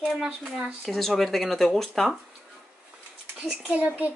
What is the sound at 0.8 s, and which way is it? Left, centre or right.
Speech, centre.